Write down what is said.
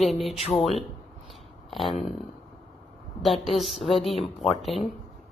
Drainage hole, and that is very important.